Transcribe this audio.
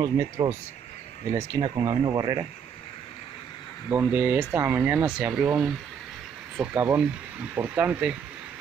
Metros de la esquina con Gabino Barrera, donde esta mañana se abrió un socavón importante.